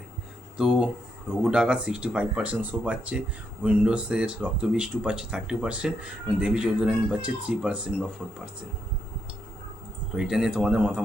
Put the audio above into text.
তো রঘু ডাকাত 65% শো পাচ্ছে, উইন্ডোজের রক্তবীজ 2 পাচ্ছে 30% এবং দেবী চৌধুরানী পাচ্ছে 3% বা 4%। তো এটা নিয়ে তোমাদের মতামত।